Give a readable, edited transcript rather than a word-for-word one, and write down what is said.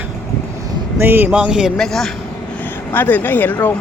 นี่มองเห็นไหมคะ มาถึงก็เห็นโรง